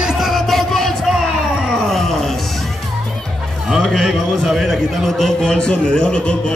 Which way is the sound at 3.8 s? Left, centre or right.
Centre.